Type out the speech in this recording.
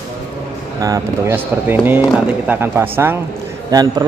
Nah, bentuknya seperti ini, nanti kita akan pasang. Dan perlu